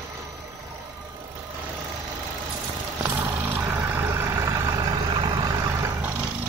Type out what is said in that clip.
(no speech)